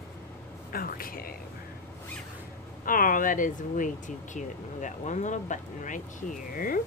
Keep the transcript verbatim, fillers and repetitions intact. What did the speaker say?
Okay. Oh, that is way too cute. And we got one little button right here.